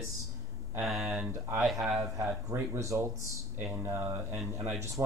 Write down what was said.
And I have had great results, and I just want.